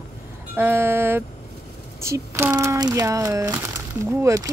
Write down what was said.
Petit pain, il y a goût.